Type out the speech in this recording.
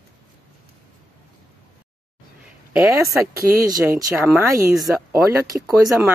Essa aqui, gente, é a Maísa. Olha que coisa